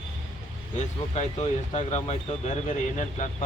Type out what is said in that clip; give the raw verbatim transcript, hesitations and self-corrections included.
Facebook ಆಯಿತು, Instagram ಆಯಿತು, ಬೇರೆ ಬೇರೆ ಏನೇನು ಪ್ಲ್ಯಾಟ್ಫಾರ್ಮ್.